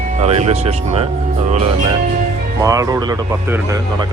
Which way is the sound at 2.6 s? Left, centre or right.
Centre.